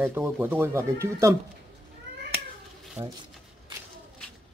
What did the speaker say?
Của tôi và cái chữ tâm. Đấy.